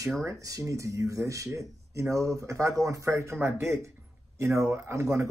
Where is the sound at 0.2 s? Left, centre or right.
Right.